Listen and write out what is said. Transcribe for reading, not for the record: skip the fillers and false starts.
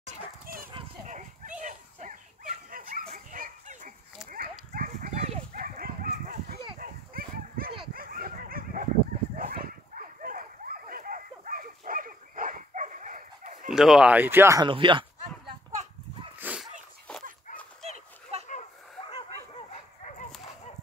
Dove vai? Piano, piano.